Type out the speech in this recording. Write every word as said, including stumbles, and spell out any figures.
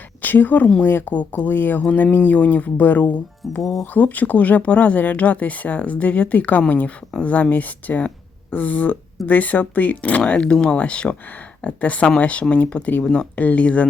Чи гормеку, коли я його на міньйонів беру, бо хлопчику вже пора заряджатися з дев'яти каменів замість з десяти. Думала, що те саме, що мені потрібно, лізе.